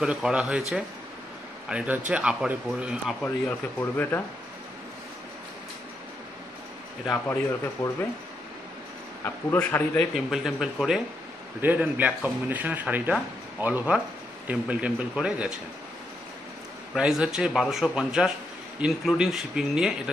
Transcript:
করে করা হয়েছে। আর এটা হচ্ছে আপার ইয়র্কে পড়বে, এটা আপার ইয়র্কে পড়বে। আর পুরো শাড়িটাই টেম্পল টেম্পল করে red and black কম্বিনেশনের শাড়িটা all over temple temple করে গেছে। প্রাইস হচ্ছে 1250 ইনক্লুডিং শিপিং নিয়ে। এটা।